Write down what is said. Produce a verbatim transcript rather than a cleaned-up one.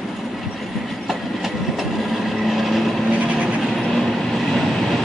(no speech)